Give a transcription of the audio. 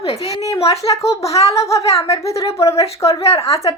চিনি মশলা খুব ভালোভাবে আমের ভিতরে প্রবেশ করবে আর আচার।